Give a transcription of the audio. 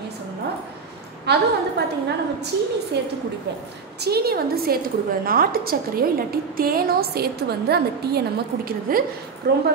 சொல்லலாம். அதுவும் வந்து பார்த்திங்கன்னா நம்ம சீனி சேர்த்து குடிப்போம். சீனி வந்து சேர்த்து குடிக்கூடாது. நாட்டு சர்க்கரையோ இல்லாட்டி தேனோ சேர்த்து வந்து அந்த டீயை நம்ம குடிக்கிறது ரொம்ப.